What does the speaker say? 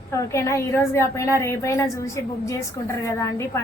ఓకేనా? ఈరోజు కాకపోయినా రేపైనా చూసి బుక్ చేసుకుంటారు కదా అండి.